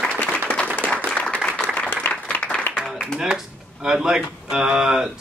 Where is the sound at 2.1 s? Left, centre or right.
Left.